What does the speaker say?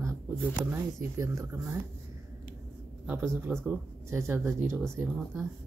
आपको जो करना है इसी के अंदर करना है। आपस में प्लस करो, 6 4 10 0 का 7 होता है।